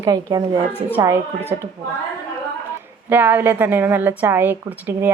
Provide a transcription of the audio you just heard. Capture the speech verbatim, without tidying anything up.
കഴിക്കാമെന്ന് വിചാരിച്ച് ചായ കുടിച്ചിട്ട് പോവാം. രാവിലെ തന്നെ നല്ല ചായ കുടിച്ചിട്ട് ഇങ്ങനെ.